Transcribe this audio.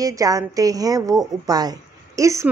ये जानते हैं वो उपाय। इस।